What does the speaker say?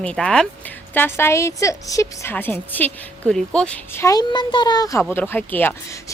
자, 사이즈 14cm. 그리고 샤인만다라 가보도록 할게요.